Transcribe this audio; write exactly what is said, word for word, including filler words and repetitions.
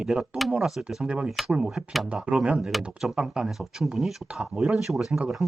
내가 또 몰았을 때 상대방이 축을 뭐 회피한다. 그러면 내가 넉점 빵 따내서 충분히 좋다. 뭐 이런 식으로 생각을 한.